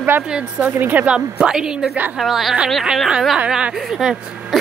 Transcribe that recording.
Wrapped it in silk and he kept on biting the grasshopper like.